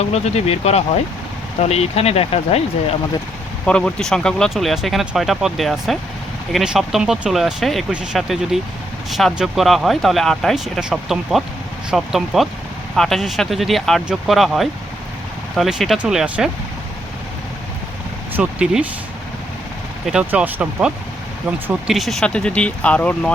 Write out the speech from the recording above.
যদি বের করা হয় তাহলে এখানে দেখা যায় যে আমাদের পরবর্তী সংখ্যাগুলো চলে আসে। এখানে 6টা পদ দেওয়া আছে, এখানে সপ্তম পদ চলে আসে। 21-এর সাথে যদি 7 যোগ করা হয় তাহলে 28, এটা সপ্তম পদ। সপ্তম পদ 28-এর সাথে যদি 8 যোগ করা হয় তাহলে সেটা চলে আসে 36, এটা হচ্ছে অষ্টম পদ। এবং 36-এর সাথে যদি আরও 9